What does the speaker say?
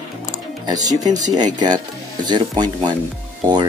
As you can see, I got 0.1 or